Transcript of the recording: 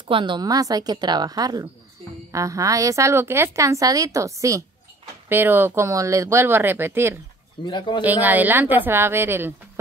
Cuando más hay que trabajarlo. Sí. Ajá, es algo que es cansadito, sí. Pero como les vuelvo a repetir, Mira cómo se en adelante se va a ver el